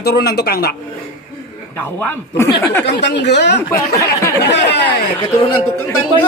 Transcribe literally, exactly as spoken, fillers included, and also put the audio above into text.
Keturunan tukang tak? Dawam. Turunan tukang tangga. Keturunan tukang tangga.